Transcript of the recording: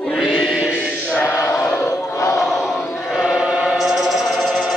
We shall conquer.